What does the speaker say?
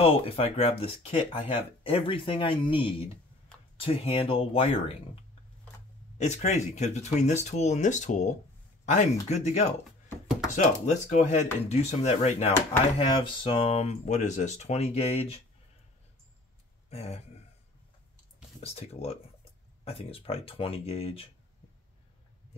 If I grab this kit, I have everything I need to handle wiring. It's crazy because between this tool and this tool, I'm good to go. So let's go ahead and do some of that right now. I have some, what is this, 20 gauge? Let's take a look. I think it's probably 20 gauge.